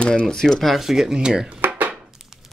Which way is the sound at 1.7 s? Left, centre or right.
Right.